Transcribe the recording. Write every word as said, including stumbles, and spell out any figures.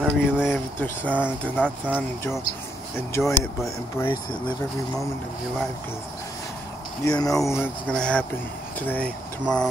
Wherever you live, if there's sun, if there's not sun, enjoy, enjoy it, but embrace it. Live every moment of your life, 'cause you don't know what's gonna happen today, tomorrow.